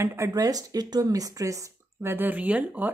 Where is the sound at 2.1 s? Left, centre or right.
Right.